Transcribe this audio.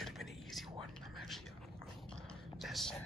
Should have been an easy one. I'm actually, that's sad.